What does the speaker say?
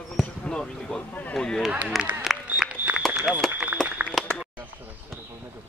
No, o Jezu. Brawo.